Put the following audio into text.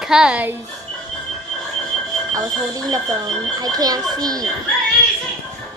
Because I was holding the phone. I can't see.